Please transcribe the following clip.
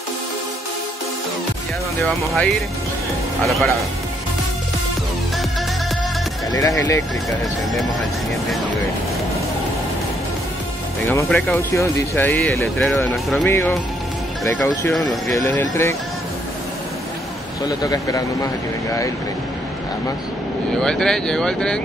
¿Y a dónde vamos a ir? A la parada. Escaleras eléctricas, descendemos al siguiente nivel. Tengamos precaución, dice ahí el letrero de nuestro amigo. Precaución, los rieles del tren. Solo toca esperar nomás a que venga el tren. Nada más. Llegó el tren, llegó el tren.